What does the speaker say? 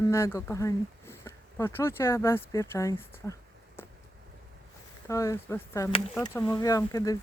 Kochani. Poczucie bezpieczeństwa. To jest bezcenne. To, co mówiłam kiedyś.